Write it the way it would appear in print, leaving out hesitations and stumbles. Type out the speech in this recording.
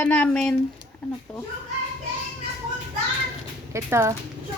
Namin, ano to? Ito.